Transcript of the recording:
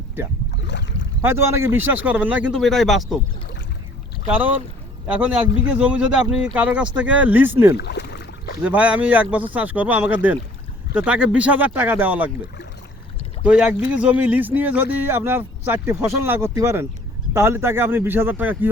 হয়তো অনেকে বিশ্বাস করবেন না, কিন্তু এটাই বাস্তব। কারণ এখন এক বিঘে জমি যদি আপনি কারোর কাছ থেকে লিজ নেন যে ভাই আমি এক বছর চাষ করবো আমাকে দেন, তো তাকে 20,000 টাকা দেওয়া লাগবে। তো এক বিঘে জমি লিজ নিয়ে যদি আপনার চারটে ফসল না করতে পারেন, তাহলে তাকে আপনি 20,000 টাকা কী?